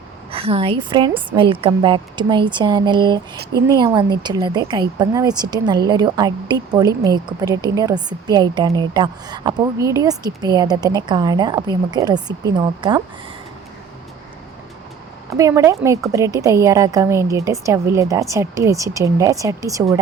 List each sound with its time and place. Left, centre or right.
0.3 s a woman's voice: right
15.4 s speech: centre